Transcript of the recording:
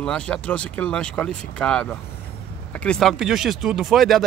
O lanche já trouxe aquele lanche qualificado, ó. A Cristal que pediu X-tudo, não foi, Deda?